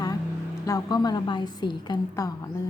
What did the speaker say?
เราก็มาระบายสีกันต่อเลย